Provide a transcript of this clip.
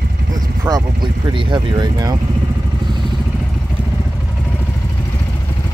It's probably pretty heavy right now.